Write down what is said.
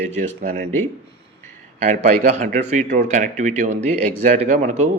చేస్తున్నానండి. అండ్ పైగా 100 feet road connectivity ఉంది. ఎగ్జాక్ట్గా మనకు.